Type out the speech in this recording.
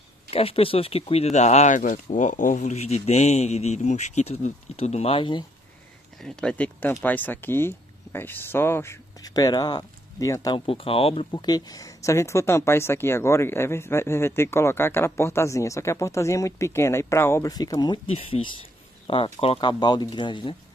Que as pessoas que cuidam da água, óvulos de dengue, de mosquito e tudo mais, né? A gente vai ter que tampar isso aqui, mas só esperar adiantar um pouco a obra, porque se a gente for tampar isso aqui agora, aí vai ter que colocar aquela portazinha. Só que a portazinha é muito pequena, aí pra obra fica muito difícil pra colocar balde grande, né?